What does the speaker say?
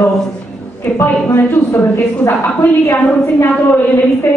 Che poi non è giusto perché, scusa, a quelli che hanno consegnato le liste.